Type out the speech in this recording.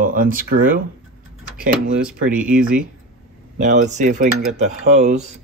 Unscrew. Came loose pretty easy. Now let's see if we can get the hose.